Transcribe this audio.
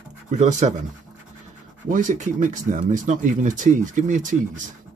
We got a 7. Why does it keep mixing them? It's not even a tease. Give me a tease.